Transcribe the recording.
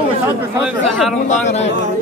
المهم صحة رمضانكم.